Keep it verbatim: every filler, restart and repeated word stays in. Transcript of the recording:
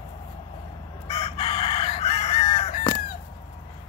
(no speech)